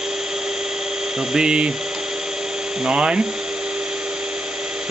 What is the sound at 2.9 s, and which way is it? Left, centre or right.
Speech, right.